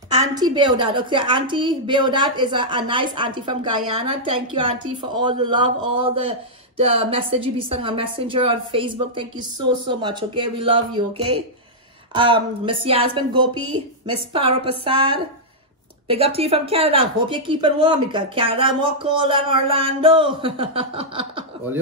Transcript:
Auntie Beodat. Okay, Auntie Beodat is a nice auntie from Guyana. Thank you, Auntie, for all the love, all the message you be sending on Messenger, on Facebook. Thank you so, so much, okay? We love you, okay? Miss Yasmin Gopi, Miss Para Prasad. Big up to you from Canada. Hope you keep it warm because Canada more cold than Orlando.